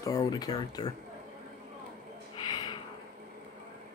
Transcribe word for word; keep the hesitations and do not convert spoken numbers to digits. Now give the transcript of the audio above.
Star with a character.